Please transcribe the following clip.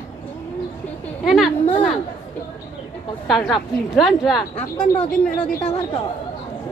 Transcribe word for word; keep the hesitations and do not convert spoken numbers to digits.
Enak, tenang. Kok tarap dah. Aku kan roti mek roti tawar tok.